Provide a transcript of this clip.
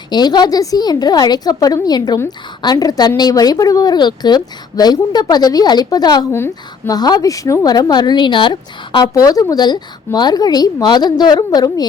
ஏகாதசி என்று அழைக்கப்படும் என்றும் அன்று தன்னை வழிபடுபவர்களுக்கு வைகுண்ட பதவி அளிப்பதாகவும் மகாவிஷ்ணு வரம் அருளினார். அப்போது முதல் மார்கழி மாதந்தோறும் வரும்.